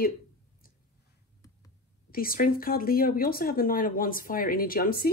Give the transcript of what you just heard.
The Strength card, Leo. We also have the Nine of Wands, fire energy. I'm seeing